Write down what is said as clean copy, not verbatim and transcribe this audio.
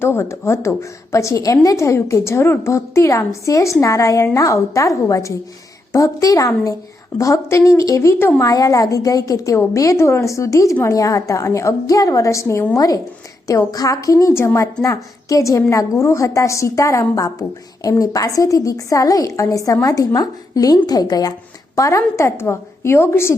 હતો. પછી એમને થયું કે જરૂર ભક્તિરામ શેષ નારાયણના અવતાર હોવા જોઈએ. ભક્તિરામને ભક્તની એવી તો માયા લાગી ગઈ કે તેઓ 2 ધોરણ સુધી જ ભણ્યા હતા અને 11 વર્ષની ઉંમરે તેઓ ખાખીની જમાતના, કે જેમના ગુરુ હતા સીતારામ બાપુ, એમની પાસેથી દીક્ષા લઈ અને સમાધિમાં લીન થઈ ગયા. પરમ તત્વ યોગ.